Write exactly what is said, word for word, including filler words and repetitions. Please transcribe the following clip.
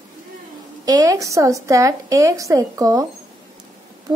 X such that X ଏକ।